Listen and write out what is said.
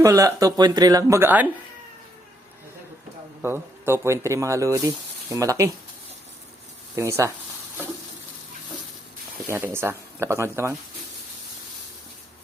Wala, 2.3 lang. Magaan. Oh, 2.3 mga lodi. Yung malaki. Ito yung isa. Tignan natin isa. Lapag mo dito, mang.